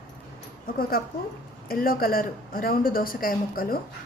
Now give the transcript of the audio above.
ఒక cup yellow colour round దోసకాయ ముక్కలు.